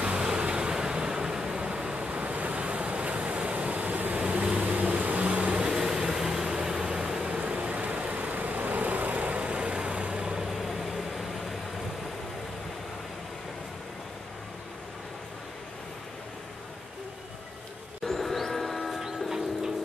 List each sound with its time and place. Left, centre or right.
0.4 s vehicle: right
2.0 s waves: right
3.7 s a sound: right
4.5 s vehicle: right
5.7 s vehicle: centre
7.3 s vehicle: right
7.7 s vehicle: right
9.1 s vehicle: right
10.2 s vehicle: centre
10.6 s vehicle: centre
18.0 s train: centre
19.2 s bird: centre